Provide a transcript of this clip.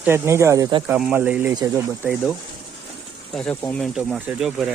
જ નહીં જવા દેતા, કામમાં લઈ લે છે. જો બતાવી દઉં, પાછા કોમેન્ટો મારશે. જો ભરાય.